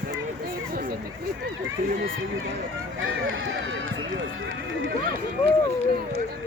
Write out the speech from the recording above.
Ти йому свою дай. Серйозно.